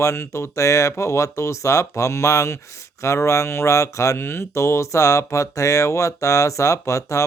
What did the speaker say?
Bhavantu te. Bhavatu sabbamaṅgalaṃ rakkhantu sabbadevatā sabbadhammānubhāvena